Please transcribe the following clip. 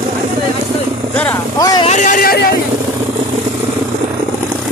जरा. ओय, अरे अरे अरे अरे.